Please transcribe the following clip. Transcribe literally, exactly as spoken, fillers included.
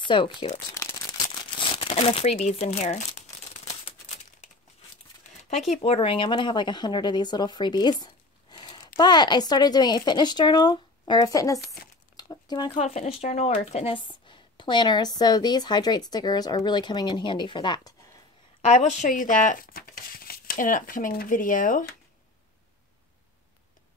So cute. And the freebies in here. If I keep ordering, I'm gonna have like a hundred of these little freebies. But I started doing a fitness journal, or a fitness, do you wanna call it a fitness journal or a fitness planner? So these hydrate stickers are really coming in handy for that. I will show you that in an upcoming video.